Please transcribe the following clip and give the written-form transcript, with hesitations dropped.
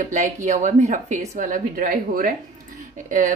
Apply किया हुआ, मेरा फेस वाला भी ड्राई हो रहा है।